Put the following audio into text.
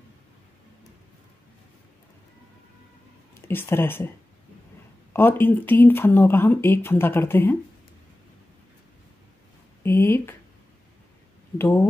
इस तरह से। और इन तीन फंदों का हम एक फंदा करते हैं, 1 2।